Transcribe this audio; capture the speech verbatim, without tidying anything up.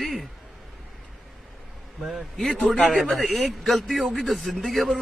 ये थोड़ी कि मतलब एक गलती होगी तो जिंदगी भर।